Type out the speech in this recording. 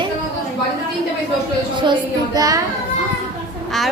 Swastika. R.